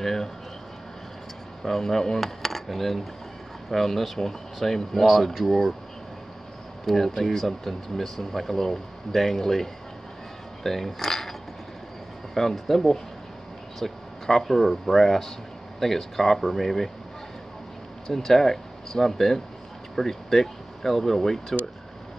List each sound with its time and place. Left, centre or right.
0.0 s speech: centre
1.6 s speech: centre
2.1 s dishes: centre
3.7 s speech: centre
6.9 s speech: centre
12.4 s speech: centre
18.0 s speech: centre